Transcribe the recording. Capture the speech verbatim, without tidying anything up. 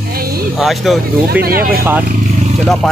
आज तो धूप भी नहीं है कोई ख़ास। चलो।